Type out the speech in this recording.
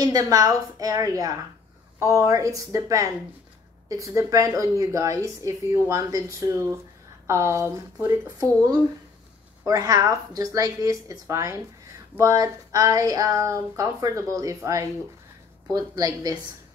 In the mouth area, or it's depend on you guys if you wanted to put it full or half, just like this, it's fine. But I am comfortable if I put like this.